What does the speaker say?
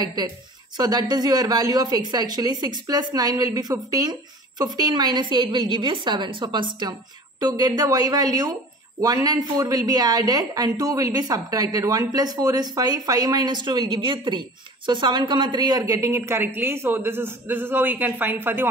So that is your value of x actually. 6 plus 9 will be 15. 15 minus 8 will give you 7. So first term. To get the y value, 1 and 4 will be added and 2 will be subtracted. 1 plus 4 is 5. 5 minus 2 will give you 3. So 7, 3 you are getting it correctly. So this is how you can find for the